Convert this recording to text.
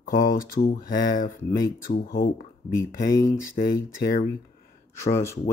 Cause to, have, make to, hope, be pain, stay, tarry, trust,